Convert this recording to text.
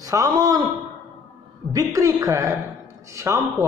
सामान बिक्री कर शाम को।